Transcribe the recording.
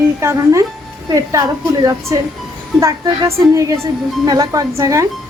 কারণে পেটটা আরও ফুলে যাচ্ছে। ডাক্তার কাছে নিয়ে গেছে মেলা কয়েক জায়গায়।